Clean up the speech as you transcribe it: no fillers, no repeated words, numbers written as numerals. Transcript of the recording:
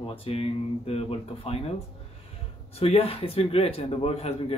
Watching the World Cup finals. So yeah, it's been great and the work has been great.